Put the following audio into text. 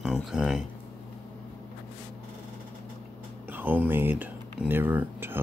Okay. Homemade, never.